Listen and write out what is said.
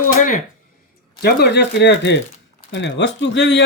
છે ને જબરજસ્ત રેટ છે અને વસ્તુ કેવી.